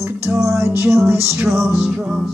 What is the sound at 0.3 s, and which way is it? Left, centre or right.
Music, right.